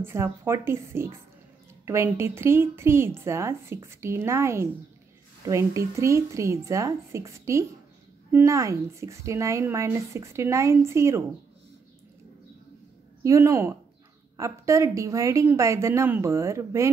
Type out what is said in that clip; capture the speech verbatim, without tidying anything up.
Za forty six. Twenty three three za sixty nine. Twenty three three za sixty nine. Sixty nine minus sixty nine, zero. You know, after dividing by the number, when